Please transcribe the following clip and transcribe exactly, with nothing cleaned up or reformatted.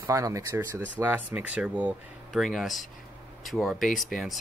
Final mixer. So this last mixer will bring us to our baseband.